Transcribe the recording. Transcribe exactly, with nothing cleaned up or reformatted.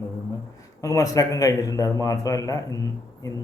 നമുക്ക് മനസ്സിലാക്കാൻ കഴിഞ്ഞിട്ടുണ്ട്. അത് മാത്രമല്ല, ഇന്ന്.